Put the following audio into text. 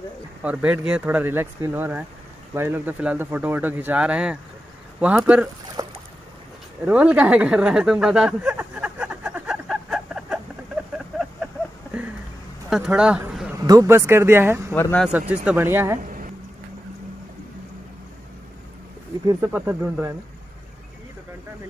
और बैठ गए, थोड़ा रिलैक्स फील हो रहा है। भाई लोग तो फिलहाल तो फोटो वोटो खिंचा रहे हैं। वहाँ पर रोल क्या कर रहा है तुम बता दो। थोड़ा धूप बस कर दिया है, वरना सब चीज़ तो बढ़िया है। ये फिर से पत्थर ढूंढ रहा है ना।